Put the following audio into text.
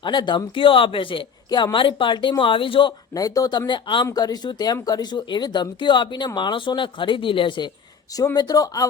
અને ધમકીઓ આપે છે કે અમારી પાર્ટીમાં આવી જો, નહીં તો તમને આમ કરીશું, તેમ કરીશું, એવી ધમકીઓ આપીને માણસોને ખરીદી લે છે. શું મિત્રો, આ